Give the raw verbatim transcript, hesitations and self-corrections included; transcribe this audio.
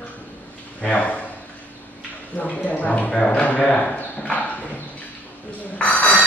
Kèo. Lòng kèo. Lòng kèo bánh gà.